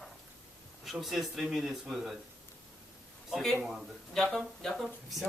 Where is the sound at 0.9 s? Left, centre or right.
Centre.